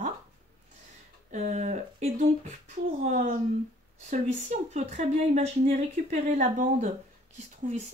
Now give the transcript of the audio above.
Et donc pour celui-ci, on peut très bien imaginer récupérer la bande qui se trouve ici.